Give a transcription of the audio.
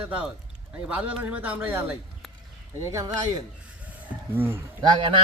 দাওয়াত আমি বাদু সময় তো আমরা আলাই এই আমরা আইয়েন।